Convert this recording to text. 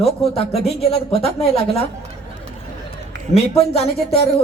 लोक होता, कधी गेला पताच नाही लागला. मी पण जाण्याची तयारी.